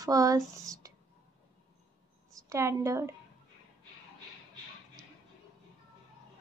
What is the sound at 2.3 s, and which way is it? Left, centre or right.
Speech, centre.